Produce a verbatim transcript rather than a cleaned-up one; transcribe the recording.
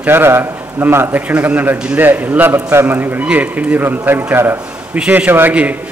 ವಿಚಾರ ನಮ್ಮ ದಕ್ಷಿಣ ಕನ್ನಡ ಜಿಲ್ಲೆಯ ಎಲ್ಲ ಭಕ್ತಾಭಿಮಾನಿಗಳಿಗೆ ತಿಳಿದಿರುವಂಥ ವಿಚಾರ. ವಿಶೇಷವಾಗಿ.